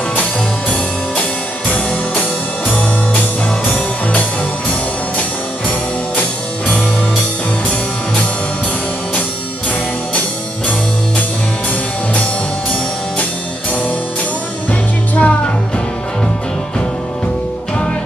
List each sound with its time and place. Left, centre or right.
2.7 s music: left
14.7 s music: left